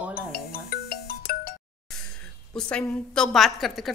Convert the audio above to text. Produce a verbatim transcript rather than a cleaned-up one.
Call आ रहा है यार। उस टाइम तो बात करते करते।